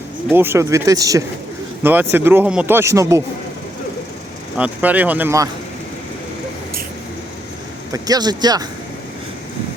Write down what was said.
Був ще в 2022-му точно був. А тепер його нема. Таке життя.